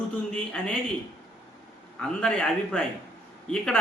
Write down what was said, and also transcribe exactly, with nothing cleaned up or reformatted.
జరుగుతుంది అనేది అందరి అభిప్రాయం. ఇక్కడ.